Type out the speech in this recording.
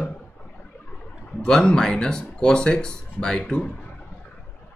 One minus cos x by two.